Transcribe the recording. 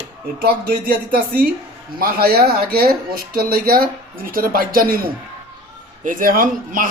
এই টক দই দিয়া দিতাছি, মাহায়া আগে ওস্টের লাইগা জিনিসটারে বাইজা নিমু। এই যে এখন।